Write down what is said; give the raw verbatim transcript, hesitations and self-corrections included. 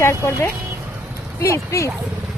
Share করবে, please please.